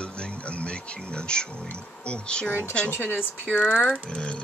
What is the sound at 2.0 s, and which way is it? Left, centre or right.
Speech, left.